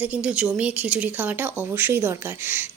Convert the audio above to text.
কিন্তু জমিয়ে খিচুড়ি খাওয়াটা অবশ্যই দরকার।